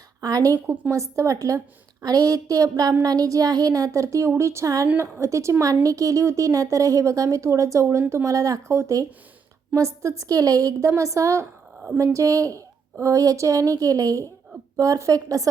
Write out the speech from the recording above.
आणि खूप मस्त वाटलं. आणि ते ब्राह्मणाने जे आहे ना, तर ती एवढी छान त्याची मांडणी केली होती ना, तर हे बघा, मी थोडं जवळून तुम्हाला दाखवते. मस्तच केलं आहे एकदम असं, म्हणजे याच्याने केलं आहे परफेक्ट असं.